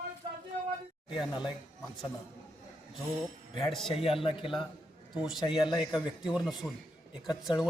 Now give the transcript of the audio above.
या नालायक माणसानं जो भ्याडशाही हल्ला केला, तो शाही हल्ला एका व्यक्तीवर नसून एका चळवळ.